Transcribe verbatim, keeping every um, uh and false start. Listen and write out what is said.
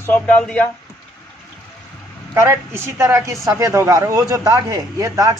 Soap डाल दिया, correct इसी तरह की सफ़ेद होगा। और वो जो दाग है ये दाग।